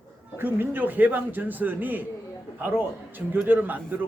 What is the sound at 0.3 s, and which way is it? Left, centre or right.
A man's voice, right.